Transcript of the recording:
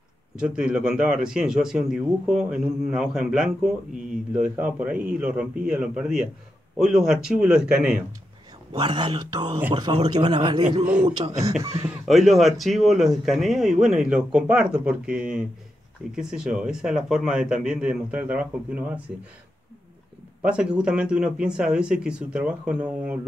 Yo te lo contaba recién, yo hacía un dibujo en una hoja en blanco y lo dejaba por ahí, lo rompía, lo perdía. Hoy los archivo y los escaneo. Guárdalos todos, por favor, que van a valer mucho. Hoy los archivo, los escaneo y bueno, y los comparto porque, qué sé yo, esa es la forma de también de demostrar el trabajo que uno hace. Pasa que justamente uno piensa a veces que su trabajo no lo